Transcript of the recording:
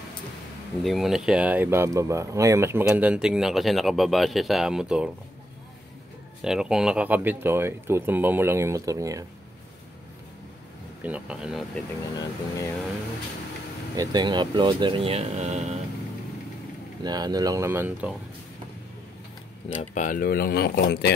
Hindi mo na siya ibababa. Ngayon, mas magandang tingnan kasi nakababa siya sa motor. Pero kung nakakabit to, itutumba mo lang yung motor niya. Pinaka ano, titingnan natin ngayon. Ito yung uploader niya. Na ano lang naman to. Napalo lang ng konti.